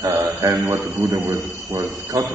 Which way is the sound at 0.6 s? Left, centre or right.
Right.